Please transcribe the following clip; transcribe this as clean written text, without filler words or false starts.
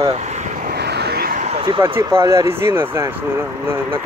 Типа а-ля резина, знаешь, на.